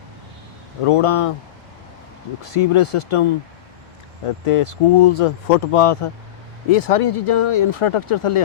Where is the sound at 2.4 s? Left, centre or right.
Left.